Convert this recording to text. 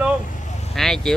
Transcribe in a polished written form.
Luôn. 2 triệu.